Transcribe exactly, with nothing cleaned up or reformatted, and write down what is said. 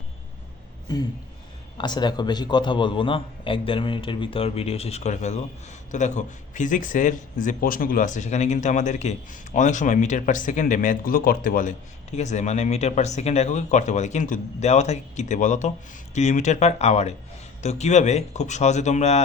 আচ্ছা দেখো, বেশি কথা বলবো না, এক দেড় মিনিটের ভিতর ভিডিও শেষ করে ফেলবো। তো দেখো, ফিজিক্সের যে প্রশ্নগুলো আছে সেখানে কিন্তু আমাদেরকে অনেক সময় মিটার পার সেকেন্ডে ম্যাথগুলো করতে বলে, ঠিক আছে? মানে metre per second এককে করতে বলে, কিন্তু দেওয়া থাকে কীতে বলো তো? কিলোমিটার পার আওয়ারে। তো কীভাবে খুব সহজে তোমরা।